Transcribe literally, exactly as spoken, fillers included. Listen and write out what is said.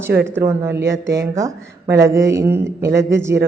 எடுத்துகிட்டு வந்தோம் இல்லையா, தேங்காய், மிளகு, இஞ் மிளகு, ஜீரகம்.